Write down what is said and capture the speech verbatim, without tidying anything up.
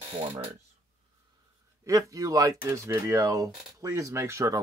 Transformers. If you like this video, please make sure to